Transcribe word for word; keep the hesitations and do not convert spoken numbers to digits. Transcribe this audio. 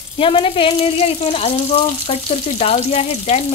यहाँ मैंने पैन ले लिया, इसमें मैंने अनियन को कट करके डाल दिया है। Then.